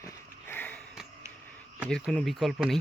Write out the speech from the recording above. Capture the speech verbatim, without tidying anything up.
এর কোনো বিকল্প নেই।